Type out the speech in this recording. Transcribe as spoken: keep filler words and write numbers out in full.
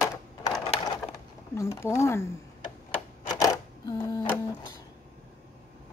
Ng phone. At